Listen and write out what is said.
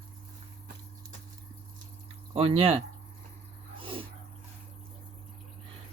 O nie.